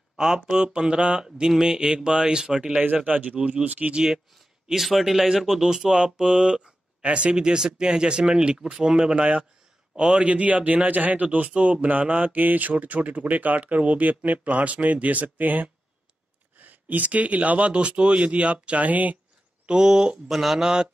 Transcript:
आप 15 दिन में एक बार इस फर्टिलाइज़र का ज़रूर यूज़ कीजिए। इस फर्टिलाइज़र को दोस्तों आप ऐसे भी दे सकते हैं जैसे मैंने लिक्विड फॉर्म में बनाया, और यदि आप देना चाहें तो दोस्तों बनाना के छोटे छोटे टुकड़े काट कर वो भी अपने प्लांट्स में दे सकते हैं। इसके अलावा दोस्तों यदि आप चाहें तो बनाना।